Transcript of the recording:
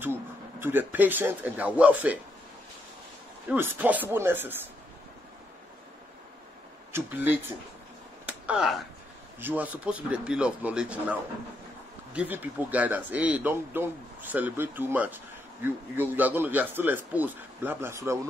To the patient and their welfare. Irresponsible nurses. Jubilating. Ah, you are supposed to be the pillar of knowledge now. Giving people guidance. Hey, don't celebrate too much. You are still exposed. Blah blah. So that we